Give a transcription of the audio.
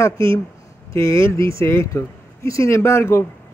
Aquí que él dice esto. Y sin embargo,